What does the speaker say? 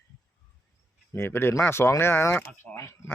นี่ไปเด่นมาสองเนี่ยนะ มาสอง